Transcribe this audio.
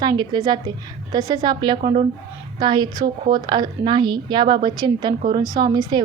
सांगितले जाते. तसेच आपल्याकडून काही चूक होत नाही याबाबत चिंतन करून स्वामी सेवा.